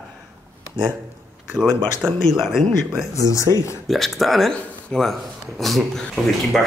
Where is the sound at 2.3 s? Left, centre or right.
Centre.